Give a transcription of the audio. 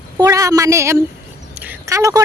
পুরা মানে কালো।